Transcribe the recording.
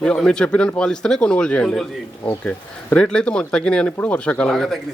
మీరు చెప్పిన పాలు ఇస్తేనే కొనుగోలు చేయండి. ఓకే, రేట్లు అయితే మనకు తగ్గినాయని ఇప్పుడు వర్షాకాలం. బాగా తగ్గినాయి.